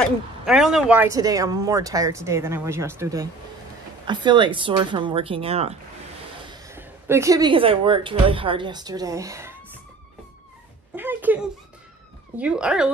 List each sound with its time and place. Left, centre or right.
0.0 s a woman's voice: centre
11.0 s speech: centre